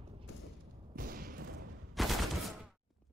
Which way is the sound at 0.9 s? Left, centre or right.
Right.